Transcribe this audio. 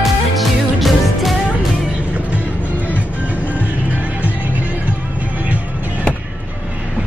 You just tell me.